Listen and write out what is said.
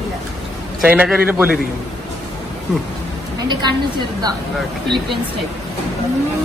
ചൈനക്കാരിനെ പോലെ ഇരിക്കുന്നു. എന്റെ കണ്ണ് ചെറുതാ, ഫിലിപ്പീൻസ് ടൈപ്പ്.